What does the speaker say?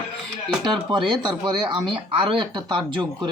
এটার পরে তারপরে আমি আরও একটা তার যোগ করে।